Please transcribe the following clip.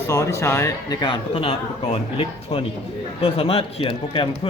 ซอที่ใช้ในการพัฒนาอุปกรณ์อิเล็กทรอนิกส์ โดยสามารถเขียนโปรแกรมเพื่อ